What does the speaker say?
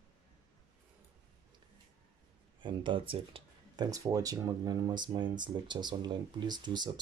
And that's it. Thanks for watching Magnanimous Minds Lectures Online. Please do subscribe.